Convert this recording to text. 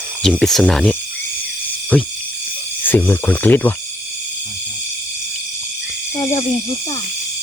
หญิงปริศนาเนี่ย เฮ้ย เสียงเหมือนคนกรีดว่ะ ก็เรียกเป็นผู้สาว